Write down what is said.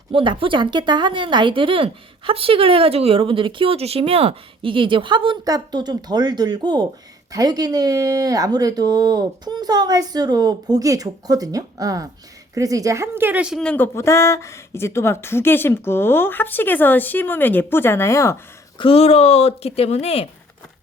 뭐 나쁘지 않겠다 하는 아이들은 합식을 해가지고 여러분들이 키워주시면 이게 이제 화분값도 좀 덜 들고 다육이는 아무래도 풍성할수록 보기에 좋거든요. 그래서 이제 한 개를 심는 것보다 이제 또 막 두 개 심고 합식해서 심으면 예쁘잖아요. 그렇기 때문에.